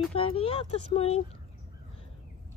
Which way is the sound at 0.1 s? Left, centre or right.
Left.